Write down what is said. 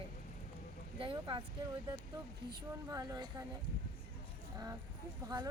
যাই হোক, আজকের ওয়েদার তো ভীষণ ভালো এখানে, খুব ভালো।